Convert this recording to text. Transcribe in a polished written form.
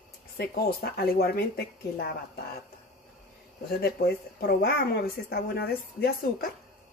Se cosa al igualmente que la batata. Entonces después probamos a ver si está buena de azúcar.